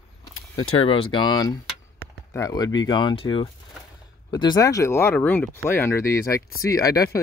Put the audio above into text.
The turbo's gone. That would be gone too. But there's actually a lot of room to play under these. I definitely